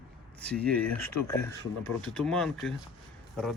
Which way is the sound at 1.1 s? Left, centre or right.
Left.